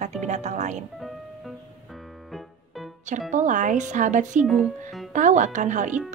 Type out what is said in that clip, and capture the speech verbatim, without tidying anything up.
Binatang lain. Cerpelai, sahabat Sigung, tahu akan hal itu.